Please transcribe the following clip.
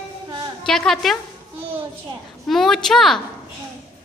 क्या खाते हो? मोचा।